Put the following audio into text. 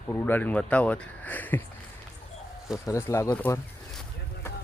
ઉડાડીને બતાવત તો સરસ લાગત. પર.